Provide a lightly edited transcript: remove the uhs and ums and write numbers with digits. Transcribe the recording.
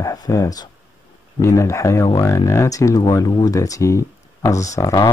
السلحفاة من الحيوانات الولودة الزرافة.